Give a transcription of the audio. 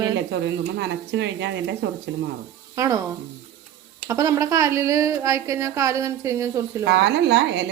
ഇല്ല, ചൊറിയുമ്പോ നനച്ചു കഴിഞ്ഞാൽ അതിന്റെ ചൊറിച്ചിൽ മാറും. ആണോ? അപ്പൊ നമ്മുടെ കാലില് ആയിക്കഴിഞ്ഞാൽ, കാല് നനച്ചു കഴിഞ്ഞാൽ ചൊറിച്ചിൽ? കാലല്ല, ഇല.